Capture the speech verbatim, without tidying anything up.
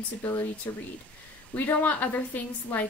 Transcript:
Ability to read. We don't want other things like